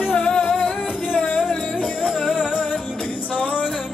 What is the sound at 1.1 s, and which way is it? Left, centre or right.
Music, left.